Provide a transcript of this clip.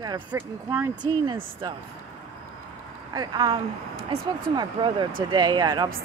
Got a freaking quarantine and stuff. I spoke to my brother today at